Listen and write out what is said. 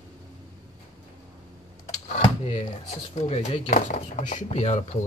Yeah, it's just 4 gauge, 8 gauge. I should be able to pull